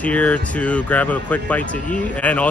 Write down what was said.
Here to grab a quick bite to eat and also